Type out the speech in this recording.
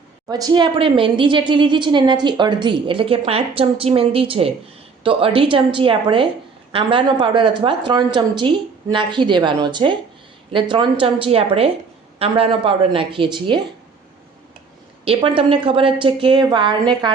પછી આપણે મહેંદી જેટલી લીધી છે ને એનાથી અડધી, એટલે કે 5 ચમચી મહેંદી છે તો 2.5 ચમચી આપણે આમળાનો પાવડર અથવા 3 ચમચી નાખી દેવાનો છે. એટલે 3 ચમચી આપણે આમળાનો પાવડર નાખીએ છીએ. એ પણ તમને ખબર જ છે કે વાળને